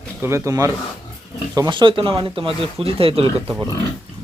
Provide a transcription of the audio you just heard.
তাহলে তোমার সমস্যা হইতো না, মানে তোমার যে পুঁজি থাকে তাহলে করতে পারো।